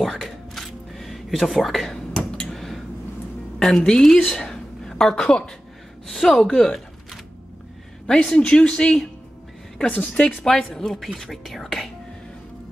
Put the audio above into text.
Fork. Here's a fork. And these are cooked so good. Nice and juicy. Got some steak spice and a little piece right there, okay.